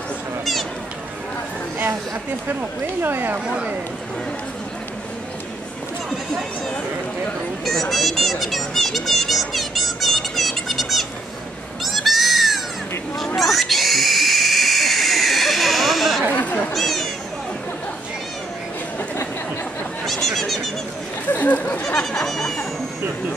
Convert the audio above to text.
A ten fermo quelo e amore.